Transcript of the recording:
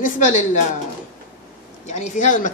بالنسبة يعني في هذا المكان.